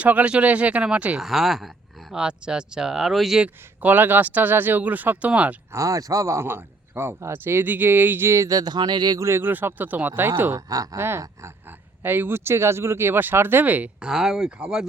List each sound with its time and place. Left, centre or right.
0.0 s speech: centre
1.2 s speech: centre
3.4 s speech: centre
5.7 s speech: right
9.1 s speech: right
14.1 s speech: centre